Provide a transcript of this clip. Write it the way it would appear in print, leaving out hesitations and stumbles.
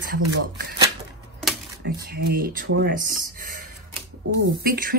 Let's have a look. Okay, Taurus. Oh, big